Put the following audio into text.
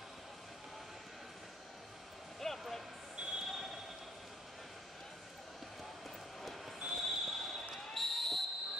Get up, Brett.